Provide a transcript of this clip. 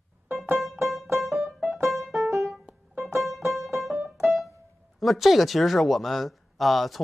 那么这个其实是我们从。